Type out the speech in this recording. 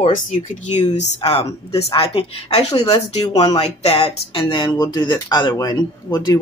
Course, you could use this eye pen. Actually, let's do one like that, and then we'll do the other one. We'll do